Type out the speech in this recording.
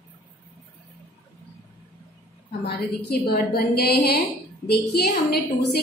हमारे देखिए बर्ड बन गए हैं। देखिए हमने 2 से।